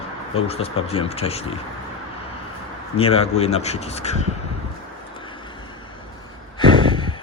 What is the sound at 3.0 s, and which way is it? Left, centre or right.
Speech, centre.